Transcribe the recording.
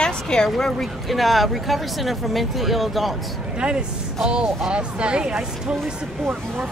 Care. We're in a recovery center for mentally ill adults. That is Oh, awesome. Great. I totally support more.